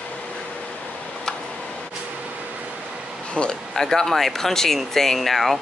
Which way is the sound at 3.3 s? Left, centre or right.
Left.